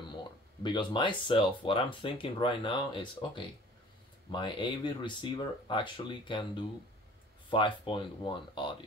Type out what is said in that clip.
More. Because myself, what I'm thinking right now is, okay, my AV receiver actually can do 5.1 audio.